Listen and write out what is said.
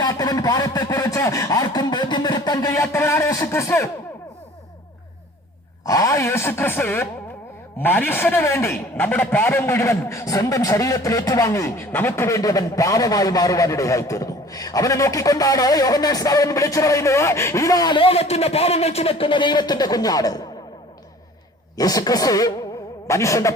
കഴിയാത്തവൻ, പാപത്തെക്കുറിച്ച് ആർക്കും ബോധ്യം വരുത്താൻ കഴിയാത്തവനാണ് യേശുക്രിസ്തു. ആ യേശുക്രിസ്തു മനുഷ്യന് വേണ്ടി നമ്മുടെ പാപം മുഴുവൻ സ്വന്തം ശരീരത്തിൽ ഏറ്റുവാങ്ങി നമുക്ക് വേണ്ടി അവൻ പാപമായി മാറുവാനിടയായി തീർന്നു. അവനെ നോക്കിക്കൊണ്ടാണ് യോഹന്നാൻ സ്നാപകൻ വിളിച്ചു പറയുന്നത്, ഇതാ ലോകത്തിന്റെ പാപങ്ങൾ ചുമക്കുന്ന ദൈവത്തിന്റെ കുഞ്ഞാട്. യേശുക്രിസ്തു മനുഷ്യന്റെ.